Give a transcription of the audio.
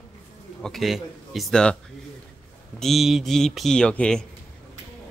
Okay, it's the DDP, okay.